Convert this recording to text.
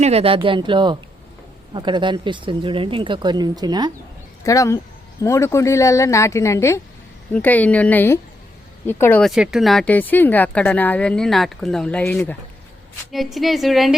కదా దాంట్లో అక్కడ కనిపిస్తుంది చూడండి. ఇంకా కొన్ని ఉంచిన ఇక్కడ 3 కుండీలలో నాటినండి, ఇంకా ఇన్ని ఉన్నాయి. ఇక్కడ ఒక చెట్టు నాటేసి ఇంకా అక్కడ అవన్నీ నాటుకుందాం లైన్గా. వచ్చినాయి చూడండి.